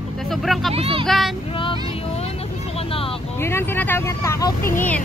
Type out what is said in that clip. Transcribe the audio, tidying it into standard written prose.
Sa sobrang kabusugan. Grabe yun. Nasusuka na ako. Yun ang tinatawag na takaw tingin.